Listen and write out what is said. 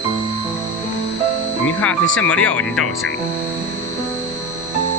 你看是什么料？你倒行。